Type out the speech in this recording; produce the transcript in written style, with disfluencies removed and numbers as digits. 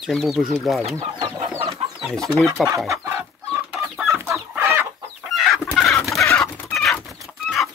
Tem bom pra ajudar, viu? Aí segura o papai.